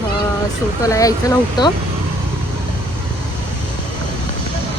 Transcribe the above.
So त्याला यायचं नव्हतं.